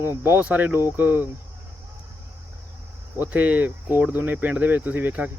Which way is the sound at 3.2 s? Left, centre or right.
Centre.